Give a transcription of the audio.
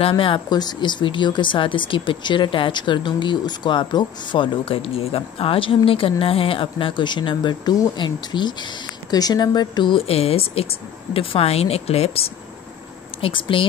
मैं आपको इस वीडियो के साथ इसकी पिक्चर अटैच कर दूंगी, उसको आप लोग फॉलो कर लीजिएगा। आज हमने करना है अपना question number 2 and 3। Question number 2 is define eclipse, explain।